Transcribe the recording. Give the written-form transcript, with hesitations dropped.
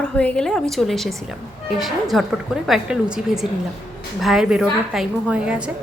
হয়ে গেলে আমি চলে এসেছিলাম, এসে ঝটপট করে কয়েকটা লুচি ভেজে নিলাম। ভাইয়ের বেরোনোর টাইমও হয়ে গেছে।